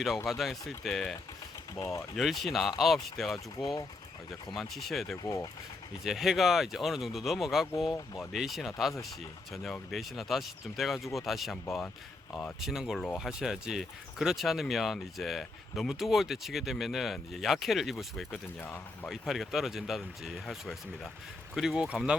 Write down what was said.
라고 가정했을 때 뭐 10시나 9시 돼가지고 이제 그만 치셔야 되고, 이제 해가 이제 어느 정도 넘어가고 뭐 4시나 5시, 저녁 4시나 5시쯤 돼가지고 다시 한번 치는 걸로 하셔야지, 그렇지 않으면 이제 너무 뜨거울 때 치게 되면은 이제 약해를 입을 수가 있거든요. 막 이파리가 떨어진다든지 할 수가 있습니다. 그리고 감나무